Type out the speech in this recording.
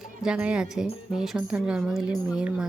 জায়গায় আছে মেয়ে সন্তান জন্ম দিলে মেয়ের মা।